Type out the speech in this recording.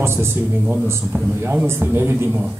Posesivnim odnosom prema javnosti, ne vidimo.